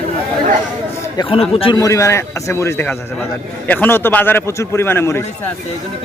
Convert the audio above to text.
এখনো প্রচুর পরিমাণে আছে মরিচ দেখা যাচ্ছে বাজার। এখনো তো বাজারে প্রচুর পরিমাণে মরিচ। আছে, এই জন্য।